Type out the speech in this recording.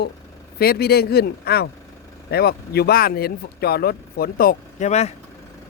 เฟซพี่เด้งขึ้นอ้าว ไหนบอกอยู่บ้านเห็นจอดรถฝนตกใช่ไหม